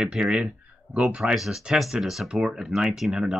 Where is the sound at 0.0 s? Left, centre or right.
Centre.